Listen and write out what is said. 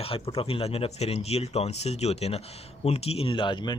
Hypertrophy enlargement of pharyngeal tonsils जो होते हैं ना, उनकी इनलार्जमेंट।